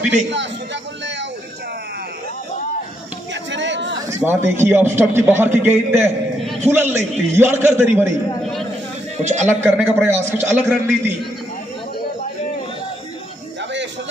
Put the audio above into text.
विवेक। इस बार देखिए off stump की बाहर की गेंद है, Fuller length, yorker delivery, कुछ अलग करने का प्रयास, कुछ अलग रणनीति।